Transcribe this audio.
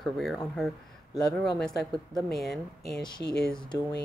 Career, on her love and romance life with the man, and she is doing.